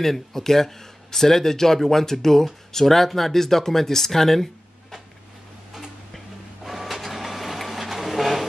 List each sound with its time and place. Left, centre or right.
0.0 s speech: centre
6.1 s printer: centre